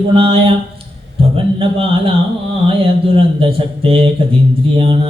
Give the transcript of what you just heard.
ഗുണായ പ്രപന്നപാലായ ദുരന്തശക്തേ കതീന്ദ്രിയാണ.